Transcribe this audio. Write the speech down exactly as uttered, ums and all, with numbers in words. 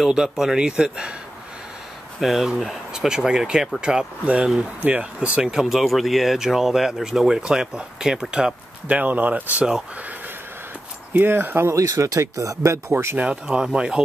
Build up underneath it, and especially if I get a camper top, then yeah, this thing comes over the edge and all that, and there's no way to clamp a camper top down on it. So yeah, I'm at least gonna take the bed portion out. I might hold